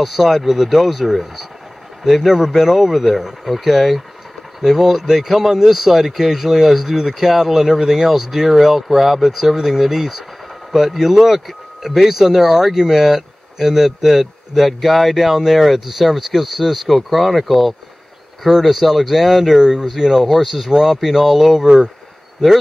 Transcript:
Side where the dozer is. They've never been over there, okay? They come on this side occasionally, as do the cattle and everything else, deer, elk, rabbits, everything that eats. But you look, based on their argument, and that guy down there at the San Francisco Chronicle, Curtis Alexander, you know, horses romping all over. There's